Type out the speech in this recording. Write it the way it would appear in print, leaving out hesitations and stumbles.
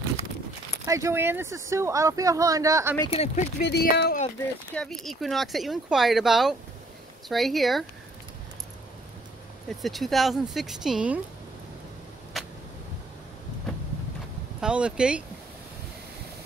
Hi Joanne, this is Sue, AutoFair Honda. I'm making a quick video of this Chevy Equinox that you inquired about. It's right here. It's a 2016 power liftgate.